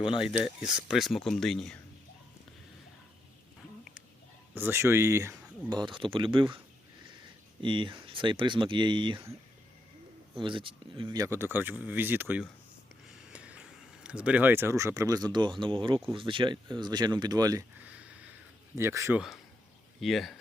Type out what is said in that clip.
Вона йде із присмаком дині. За що її багато хто полюбив. І цей присмак є її, як ото кажуть, візиткою. Зберігається груша приблизно до Нового року в звичайному підвалі. Якщо є.